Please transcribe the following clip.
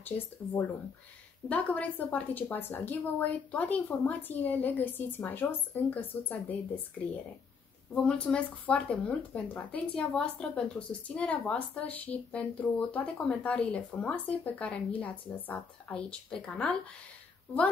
Acest volum. Dacă vreți să participați la giveaway, toate informațiile le găsiți mai jos în căsuța de descriere. Vă mulțumesc foarte mult pentru atenția voastră, pentru susținerea voastră și pentru toate comentariile frumoase pe care mi le-ați lăsat aici pe canal. Vă